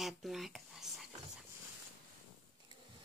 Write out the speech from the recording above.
Yaptım arkadaşlar.